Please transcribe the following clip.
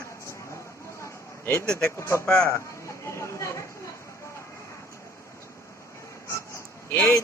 এই যে দেখো পাপা, এই।